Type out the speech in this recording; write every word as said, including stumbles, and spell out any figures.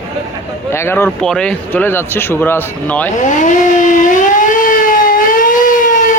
এগারোর পরে চলে যাচ্ছে শুভরাজ নয়।